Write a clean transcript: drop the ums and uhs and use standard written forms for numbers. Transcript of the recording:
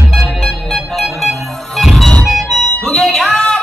फुगे घ्या.